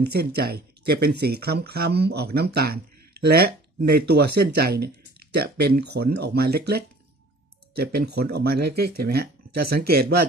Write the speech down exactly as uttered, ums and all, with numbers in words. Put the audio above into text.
เส้นใจจะเป็นสีคล้ำๆออกน้ำตาลและในตัวเส้นใจเนี่ยจะเป็นขนออกมาเล็กๆจะเป็นขนออกมาเล็กๆเห็นไหมฮะจะสังเกตว่า